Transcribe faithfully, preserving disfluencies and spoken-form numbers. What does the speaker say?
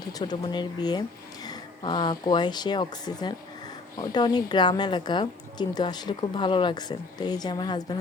ছোটো বোনের বিয়ে, কুয়াইশে অক্সিজেন। ওটা অনেক গ্রাম এলাকা, কিন্তু আসলে খুব ভালো লাগছে। তো এই যে আমার হাজব্যান্ড।